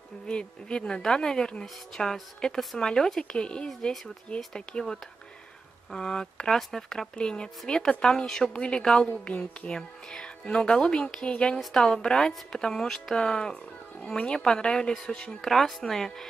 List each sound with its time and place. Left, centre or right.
0.3 s a woman's voice: centre
5.9 s a woman's voice: centre